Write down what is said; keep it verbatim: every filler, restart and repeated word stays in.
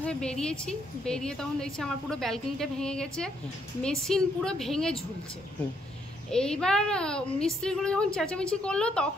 হয়ে বেরিয়েছি, বেরিয়ে তখন দেখছি আমার পুরো ব্যালকনিটা ভেঙে গেছে, মেশিন পুরো ভেঙে ঝুলছে। এইবার মিস্ত্রিগুলো যখন চেঁচামেচি করলো তখন।